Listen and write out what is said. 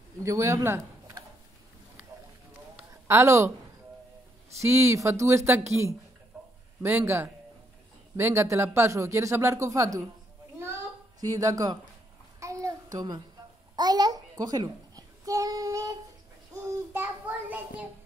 Yo voy a hablar. Aló. Sí, Fatou está aquí. Venga. Venga, te la paso. ¿Quieres hablar con Fatou? No. Sí, d'accord. Aló. Toma. Hola. Cógelo.